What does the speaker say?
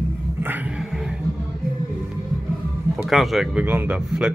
Pokażę, jak wygląda flet.